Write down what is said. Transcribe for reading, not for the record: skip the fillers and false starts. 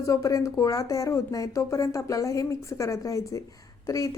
जोपर्यंत गोळा तयार होत नाही तोपर्यंत आपल्याला हे मिक्स करत राहायचे. तर इथे.